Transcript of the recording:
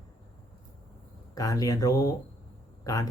การเรียนรู้ การ